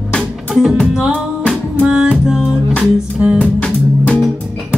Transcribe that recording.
In all my dark despair.